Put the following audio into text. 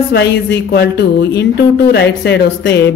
Y is equal to into 2 right side వస్తే.